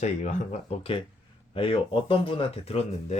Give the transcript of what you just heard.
이거 하는 거야? 오케이. 아, 이거 어떤 분한테 들었는데.